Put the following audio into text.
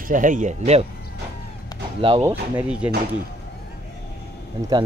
है ये ले लाओस मेरी ज़िंदगी। इनका।